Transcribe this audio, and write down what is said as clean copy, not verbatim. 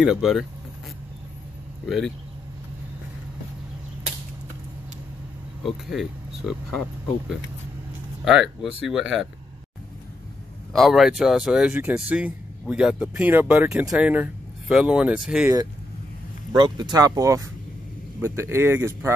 Peanut butter. Ready? Okay, so it popped open. All right, we'll see what happened. All right, y'all, so as you can see, we got the peanut butter container, fell on its head, broke the top off, but the egg is probably